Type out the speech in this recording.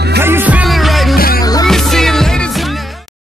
How you feeling right now? Let me see you ladies in the